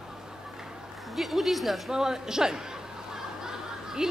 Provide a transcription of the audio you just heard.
Ou 19, jeune. Il